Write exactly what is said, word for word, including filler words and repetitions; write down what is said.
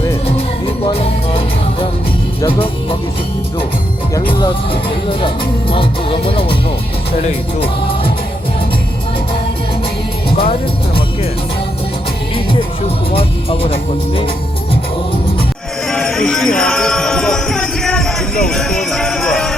ದೀಪಾಲಂಕಾರದಿಂದ ಝಗಮಗಿಸುತ್ತಿದ್ದು ಎಲ್ಲ ಎಲ್ಲರ ಗಮನವನ್ನು ಸೆಳೆಯಿತು. ಕಾರ್ಯಕ್ರಮಕ್ಕೆ ಡಿ ಕೆ ಶಿವಕುಮಾರ್ ಅವರ ಪತ್ನಿ, ಕೃಷಿ ಹಾಗೂ ಜಿಲ್ಲಾ ಉಸ್ತುವಾರಿ ಸಚಿವ.